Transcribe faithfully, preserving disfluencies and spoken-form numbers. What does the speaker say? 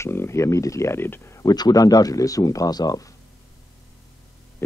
He immediately added, which would undoubtedly soon pass off.